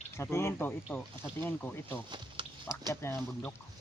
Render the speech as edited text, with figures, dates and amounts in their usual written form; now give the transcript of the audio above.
Sa tingin ko ito, paakyat na ng bundok.